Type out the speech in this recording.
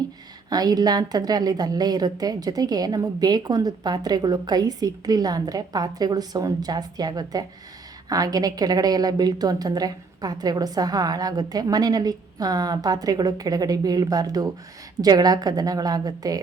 ಇಲ್ಲ ಅಂತಂದರೆ ಅಲ್ಲಿದ್ದು ಅಲ್ಲೇ ಇರುತ್ತೆ. ಜೊತೆಗೆ ನಮಗೆ ಬೇಕು ಅಂದದ ಪಾತ್ರೆಗಳು ಕೈ ಸಿಕ್ಕಲಿಲ್ಲ ಅಂದರೆ ಪಾತ್ರೆಗಳು ಸೌಂಡ್ ಜಾಸ್ತಿ ಆಗುತ್ತೆ. ಹಾಗೆಯೇ ಕೆಳಗಡೆ ಎಲ್ಲ ಬೀಳ್ತು ಅಂತಂದರೆ ಪಾತ್ರೆಗಳು ಸಹ ಹಾಳಾಗುತ್ತೆ. ಮನೆಯಲ್ಲಿ ಪಾತ್ರೆಗಳು ಕೆಳಗಡೆ ಬೀಳಬಾರ್ದು, ಜಗಳ ಕದನಗಳಾಗುತ್ತೆ.